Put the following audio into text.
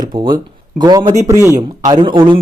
പൂവ്. ഗോമതി പ്രിയയും അരുൺ.